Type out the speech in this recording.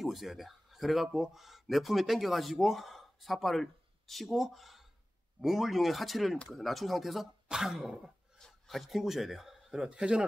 있어야 돼. 그래갖고 내 품에 당겨가지고 삿발을 치고 몸을 이용해 하체를 낮춘 상태에서 팡 같이 튕구셔야 돼요. 그리고 회전을.